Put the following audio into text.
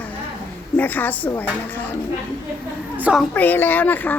แม่ค้าสวยนะคะนี่2 ปีแล้วนะคะ